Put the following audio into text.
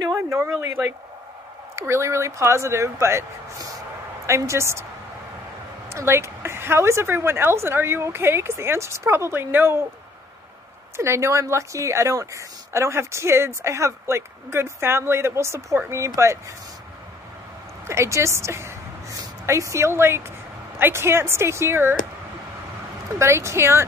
Know I'm normally like really, really positive, but I'm just like, how is everyone else and are you okay? Because the answer is probably no. And I know I'm lucky. I don't have kids. I have like good family that will support me, but I feel like I can't stay here, but I can't.